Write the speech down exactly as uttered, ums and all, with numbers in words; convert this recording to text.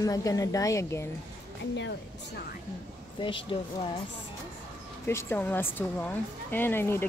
Am I gonna die again? I know it's not. Fish don't last. Fish don't last too long. And I need a